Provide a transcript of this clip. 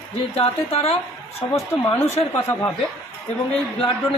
যে যাতে তারা সমস্ত মানুষের কথা ভাবে এবং এই ব্লাড ডোনেশন।